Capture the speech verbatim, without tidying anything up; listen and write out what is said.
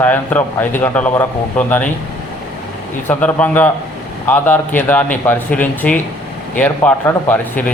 సాయంత్రం ఐదు గంటల వరకు ఉంటుందని ఈ సందర్భంగా ఆధార్ కేంద్రాన్ని పరిశీలించి ఏర్పాట్లను పరిశీలించారు.